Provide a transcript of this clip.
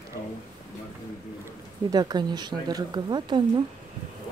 Еда, конечно, дороговата, но.